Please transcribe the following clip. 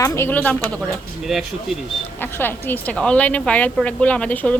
এগুলো দাম কত করে? এটা 130। 130 টাকা। অনলাইনে ভাইরাল প্রোডাক্টগুলো আমাদের শোরুম।